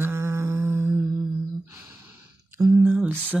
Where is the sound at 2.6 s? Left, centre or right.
Right.